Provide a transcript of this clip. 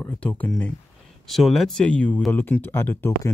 A token name. So let's say you are looking to add a token.